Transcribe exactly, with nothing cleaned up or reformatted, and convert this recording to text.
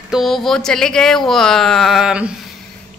तो वो चले गए। वो आ,